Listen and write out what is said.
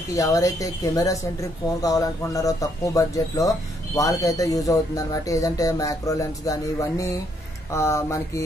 ఎవరైతే camera centric phone కావాలనుకుంటున్నారో తక్కువ బడ్జెట్లో వాళ్ళకైతే యూజ్ అవుతుంది అనమాట. ఏదంటే మ్యాక్రో లెన్స్ కానీ ఇవన్నీ మనకి.